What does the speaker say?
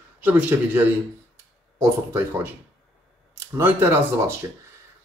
Żebyście wiedzieli, o co tutaj chodzi. No i teraz zobaczcie.